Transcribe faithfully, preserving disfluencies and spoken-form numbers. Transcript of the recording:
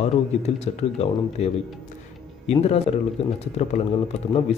ஆரோக்கியத்தில் சற்று கவனம் தேவை. இந்த ராசிக்காரர்களுக்கு நட்சத்திர பலன்கள்னு பார்த்தோம்னா.